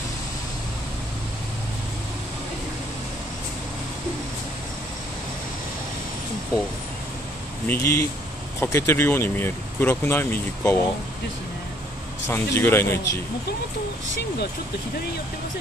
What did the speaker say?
なんか右欠けてるように見える。暗くない？右側。ですね。 3時ぐらいの位置。もともと芯がちょっと左に寄ってません？